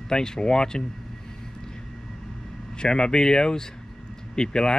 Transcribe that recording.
Thanks for watching. Share my videos if you like.